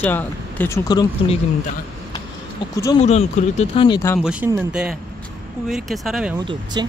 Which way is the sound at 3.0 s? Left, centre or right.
Left.